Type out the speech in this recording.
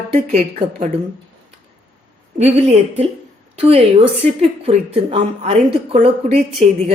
கேட்கப்படும். விவிலியத்தில் தூய யோசேப்பை குறித்து நாம் அறிந்து கொள்ளக்கூடிய செய்திகள்.